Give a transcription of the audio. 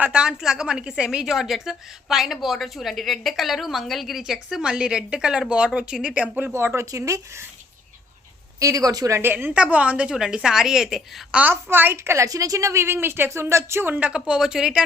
పతాన్స్ లాగా మనకి semi georgettes. పైన బార్డర్ చూడండి, red colour Mangalagiri checks, మళ్ళీ red colour border వచ్చింది, టెంపుల్ బార్డర్ వచ్చింది. ఇది కూడా చూడండి ఎంత బాగుందో చూడండి శారీ అయితే. Off white colour, చిన్న చిన్న వీవింగ్ మిస్టేక్స్ ఉండొచ్చు, ఉండకపోవచ్చు. రిటర్న్.